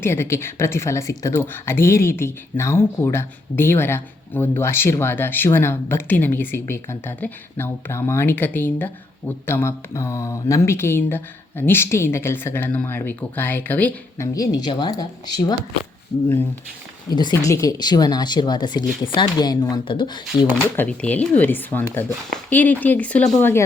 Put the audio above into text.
ಅದಕ್ಕೆ ಪ್ರತಿಫಲ ಸಿಗ್ತದೋ, ಅದೇ ರೀತಿ ನಾವು ಕೂಡ ದೇವರ ಒಂದು ಆಶೀರ್ವಾದ, ಶಿವನ ಭಕ್ತಿ ನಮಗೆ ಸಿಗಬೇಕಂತಾದರೆ ನಾವು ಪ್ರಾಮಾಣಿಕತೆಯಿಂದ, ಉತ್ತಮ ನಂಬಿಕೆಯಿಂದ, ನಿಷ್ಠೆಯಿಂದ ಕೆಲಸಗಳನ್ನು ಮಾಡಬೇಕು. ಕಾಯಕವೇ ನಮಗೆ ನಿಜವಾದ ಶಿವ ಇದು ಸಿಗಲಿಕ್ಕೆ, ಶಿವನ ಆಶೀರ್ವಾದ ಸಿಗಲಿಕ್ಕೆ ಸಾಧ್ಯ ಎನ್ನುವಂಥದ್ದು ಈ ಒಂದು ಕವಿತೆಯಲ್ಲಿ ವಿವರಿಸುವಂಥದ್ದು. ಈ ರೀತಿಯಾಗಿ ಸುಲಭವಾಗಿ.